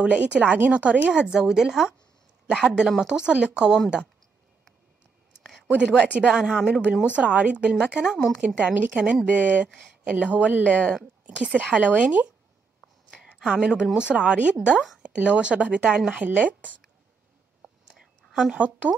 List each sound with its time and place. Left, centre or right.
0.0 s speech: right
3.0 s speech: centre
5.7 s speech: centre
8.4 s speech: centre
10.7 s speech: centre
11.2 s speech: right
13.5 s speech: centre
17.6 s whispering: centre
18.3 s speech: centre
18.6 s speech: right